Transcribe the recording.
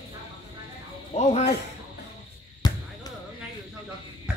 4-2.